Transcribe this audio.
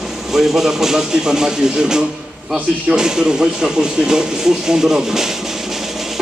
Wojewoda podlaski pan Maciej Żywno, w asyście oficerów Wojska Polskiego i służb mundurowych.